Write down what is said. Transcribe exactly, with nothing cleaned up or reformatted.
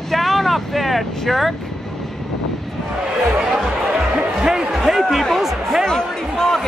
Down up there, jerk! Hey, hey, peoples, hey!